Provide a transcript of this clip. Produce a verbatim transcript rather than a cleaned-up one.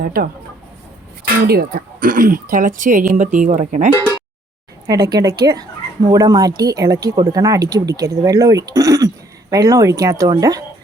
കേട്ടോ. മൂടി വെക്കാം. തിളച്ച് കഴിയുമ്പോൾ തീ കുറയ്ക്കണേ. ഇടയ്ക്കിടയ്ക്ക് മൂട മാറ്റി ഇളക്കി കൊടുക്കണം. അടുക്കി പിടിക്കരുത്. വെള്ളം ഒഴി വെള്ളം ഒഴിക്കാത്തതുകൊണ്ട്.